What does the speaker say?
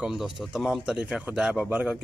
दोस्तों, तमाम तारीफ़ें खुदा बाबरकत।